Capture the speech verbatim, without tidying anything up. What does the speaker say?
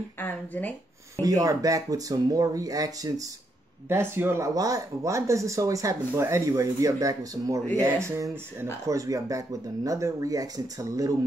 I'm Janae. We are back with some more reactions. That's your life. Why? Why does this always happen? But anyway, we are back with some more reactions, yeah. And of course, we are back with another reaction to Little.